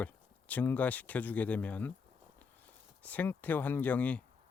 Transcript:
증가시켜 주게 되면 생태 환경이